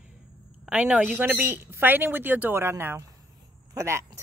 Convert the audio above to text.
I know, you're going to be fighting with your daughter now for that.